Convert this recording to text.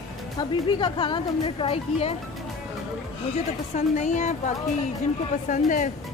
हबीबी का खाना तुमने ट्राई किया है, मुझे तो पसंद नहीं है, बाकी जिनको पसंद है।